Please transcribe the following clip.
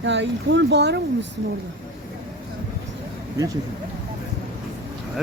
Ya ilk onu bağıramamışsın orada. Niye çekiyorsun?